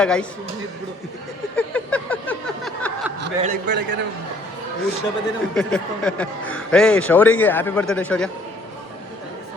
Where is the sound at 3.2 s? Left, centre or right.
Right.